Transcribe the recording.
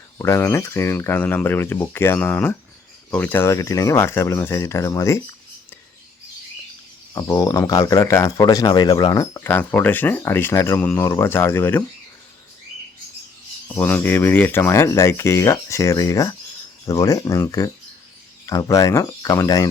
ഉടനെ തന്നെ സ്ക്രീനിൽ കാണുന്ന നമ്പറിൽ വിളിച്ച് ബുക്ക് ചെയ്യാവുന്നതാണ്. ഇപ്പോൾ വിളിച്ചാൽ അഥവാ കിട്ടിയില്ലെങ്കിൽ വാട്സാപ്പിൽ മെസ്സേജ് ഇട്ടാലും മതി. അപ്പോൾ നമുക്ക് ആൾക്കാരെ ട്രാൻസ്പോർട്ടേഷൻ അവൈലബിൾ ആണ്. ട്രാൻസ്പോർട്ടേഷന് അഡീഷണൽ ആയിട്ടൊരു 300 രൂപ ചാർജ് വരും. അപ്പോൾ നിങ്ങൾക്ക് ഈ വീഡിയോ ഇഷ്ടമായാൽ ലൈക്ക് ചെയ്യുക, ഷെയർ ചെയ്യുക. അതുപോലെ നിങ്ങൾക്ക് അഭിപ്രായങ്ങൾ കമൻറ്റായി.